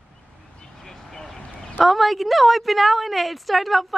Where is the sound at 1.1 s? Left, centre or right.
Centre.